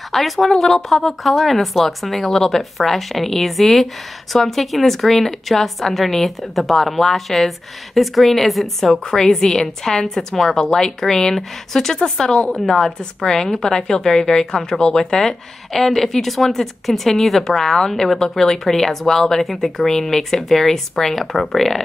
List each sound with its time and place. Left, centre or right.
0.1 s speech: centre
9.1 s speech: centre